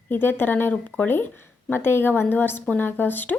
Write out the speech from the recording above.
ಇದೇ ಥರನೇ ರುಬ್ಕೊಳ್ಳಿ. ಮತ್ತು ಈಗ 1.5 ಸ್ಪೂನ್ ಆಗೋಷ್ಟು.